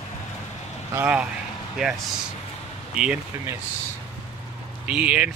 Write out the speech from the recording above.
Ah, yes. The infamous.